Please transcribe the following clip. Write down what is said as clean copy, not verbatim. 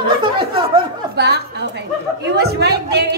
Back, okay. It was right there.